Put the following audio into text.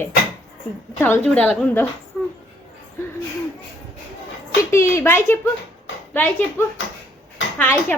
తల చూడు ఎలాగుందో. చిట్టి బాయ్ చెప్పు, బాయ్ చెప్పు, హాయ్ చెప్ప.